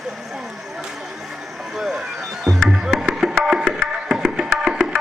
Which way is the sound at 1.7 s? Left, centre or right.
Centre.